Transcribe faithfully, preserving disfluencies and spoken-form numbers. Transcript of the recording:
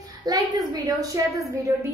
Like this video, share this video.